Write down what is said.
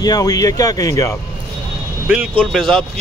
हुई है, क्या कहेंगे आप? बिल्कुल बेज़ाब्तगी।